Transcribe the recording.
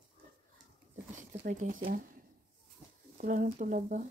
Tapos ito pa guys, ah. Kulang ng tulaba.